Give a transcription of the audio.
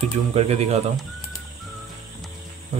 Zoom करके दिखाता हूँ।